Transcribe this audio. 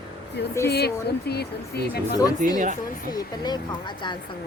04 04 04แม่นบ่ 04นี่ละ 04 เป็นเลขของอาจารย์สง